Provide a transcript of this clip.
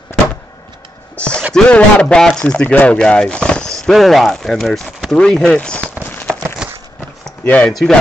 Still a lot of boxes to go, guys. Still a lot. And there's 3 hits. Yeah, in